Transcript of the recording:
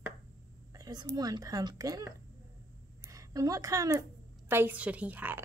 There's one pumpkin. And what kind of face should he have?